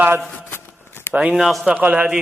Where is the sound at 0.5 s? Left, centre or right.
Left.